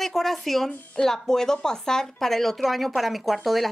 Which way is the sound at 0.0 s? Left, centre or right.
Centre.